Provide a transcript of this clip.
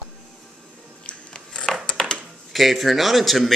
Okay, if you're not into